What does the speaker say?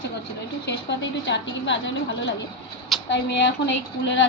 করছিল একটু শেষ পাতে একটু চাটনি কিংবা আচার হলে ভালো লাগে, তাই মেয়ে এখন এই কুলের।